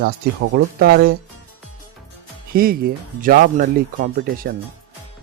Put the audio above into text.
ಜಾಸ್ತಿ ಹೊಗಳುತ್ತಾರೆ. ಹೀಗೆ ಜಾಬ್ನಲ್ಲಿ ಕಾಂಪಿಟೇಷನ್.